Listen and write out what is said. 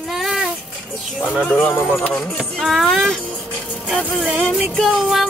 Panadol sama makaroni. Ah, ever let me go.